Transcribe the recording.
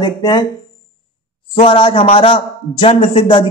देखते हैं, स्वराज हमारा जन्म सिद्ध।